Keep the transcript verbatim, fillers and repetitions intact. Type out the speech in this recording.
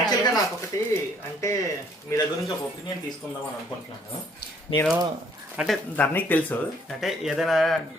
యాక్చువల్గా నాకు ఒకటి అంటే మీ దగ్గర నుంచి ఒక ఒపీనియన్ తీసుకుందాం అని అనుకుంటున్నాను నేను. అంటే ధరణికి తెలుసు, అంటే ఏదైనా.